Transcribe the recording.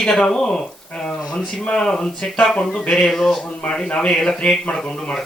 ಈಗ ನಾವು ಒಂದು ಸಿನಿಮಾ ಒಂದು ಸೆಟ್ ಹಾಕೊಂಡು ಬೇರೆ ಎಲ್ಲೋ ಒಂದು ಮಾಡಿ ನಾವೇ ಎಲ್ಲ ಕ್ರಿಯೇಟ್ ಮಾಡಿಕೊಂಡು ಮಾಡ್ತಾ.